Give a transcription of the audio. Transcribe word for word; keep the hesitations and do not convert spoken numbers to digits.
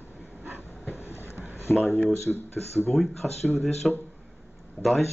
万葉集ってすごい歌集でしょ。大。